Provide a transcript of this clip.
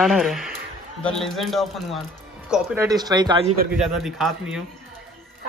Hare, The Legend of Hanuman. Copyright strike आ जाही करके ज्यादा दिखात नहीं हूँ।